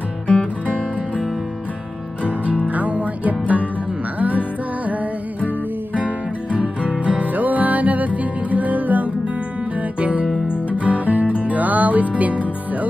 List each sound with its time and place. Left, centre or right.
2.7 s music: right
5.9 s music: right